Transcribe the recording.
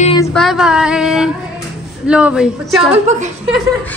Bye bye. लो भाई चावल पकड़।